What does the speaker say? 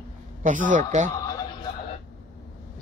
Pasas acá.